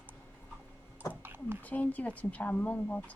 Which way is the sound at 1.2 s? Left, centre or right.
Right.